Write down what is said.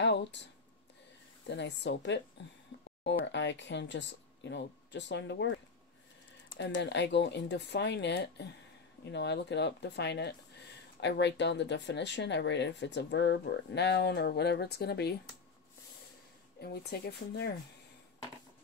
Out, then I soap it, or I can just, you know, just learn the word. And then I go and define it. You know, I look it up, define it. I write down the definition. I write it if it's a verb or a noun or whatever it's going to be. And we take it from there.